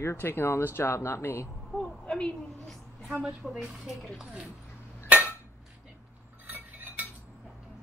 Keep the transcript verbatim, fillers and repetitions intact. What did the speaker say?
You're taking on this job, not me. Well, I mean, just how much will they take at a time?